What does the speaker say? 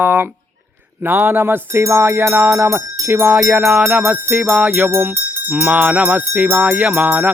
நானம சிவாய நானம சிவாய நானம சிவாய ஓம் மானம சிவாய மான.